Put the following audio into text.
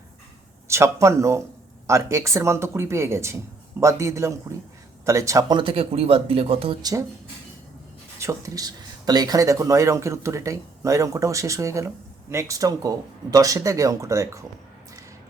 56 আর এক্সের মান তো 20 পেয়ে গেছি, বাদ দিয়ে দিলাম 20। তাহলে 56 থেকে 20 বাদ দিলে কত হচ্ছে? 36। তাহলে এখানে দেখো 9-এর অঙ্কের উত্তর এটাই, 9-এর অঙ্কটাও শেষ হয়ে গেল। নেক্সট অঙ্ক 10-এর দাগে অঙ্কটা দেখো।